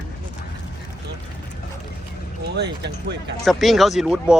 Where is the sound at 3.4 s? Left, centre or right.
Centre.